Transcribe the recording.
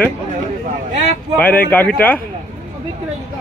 বাইরে গাভীটা।